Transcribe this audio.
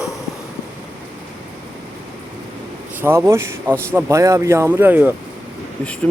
Sağ boş. Aslında bayağı bir yağmur yağıyor. Üstüm.